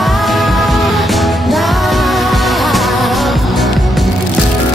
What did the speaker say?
Now.